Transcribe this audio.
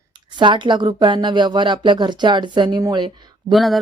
60 लाख रुपयांना व्यवहार आपल्या घरच्या अडचणीमुळे 2000.